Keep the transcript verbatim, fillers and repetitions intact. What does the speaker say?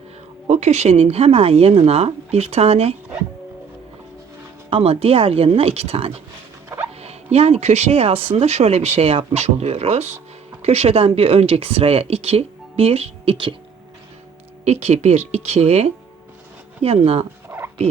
O köşenin hemen yanına bir tane ama diğer yanına iki tane. Yani köşeye aslında şöyle bir şey yapmış oluyoruz. Köşeden bir önceki sıraya iki, bir, iki. iki, bir, iki, yanına